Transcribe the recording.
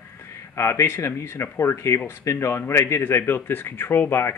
Basically, I'm using a PorterCable spindle, and what I did is I built this control box.